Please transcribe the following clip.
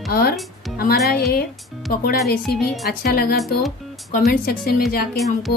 और हमारा ये पकोड़ा रेसिपी अच्छा लगा तो कमेंट सेक्शन में जाके हमको।